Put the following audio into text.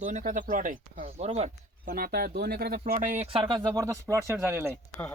2 एकराचा प्लॉट आहे. बरोबर. पण आता 2 एकराचा प्लॉट आहे, एकसारखा जबरदस्त प्लॉट सेट झालेला आहे. हा.